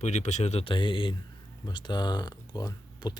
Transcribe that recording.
Pwede pa siya ito tahiin. Basta kuan puti.